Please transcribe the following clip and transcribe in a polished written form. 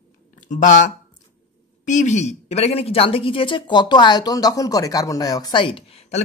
বা পিভি। এবার এখানে কি জানতে কি চেয়েছে, কত আয়তন দখল করে কার্বন ডাইঅক্সাইড। তাহলে